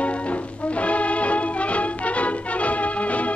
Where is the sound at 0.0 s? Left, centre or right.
Left.